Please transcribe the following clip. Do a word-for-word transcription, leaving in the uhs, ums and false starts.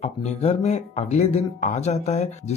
अपने घर में अगले दिन आ जाता है।